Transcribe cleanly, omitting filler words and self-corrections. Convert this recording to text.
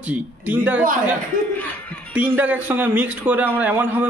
কি তিনটাকে একসঙ্গে মিক্সড করে আমরা এমনভাবে।